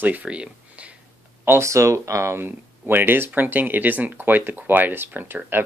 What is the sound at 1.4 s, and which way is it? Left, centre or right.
Speech, right.